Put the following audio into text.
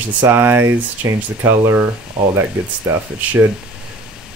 The size, change the color, all that good stuff. It should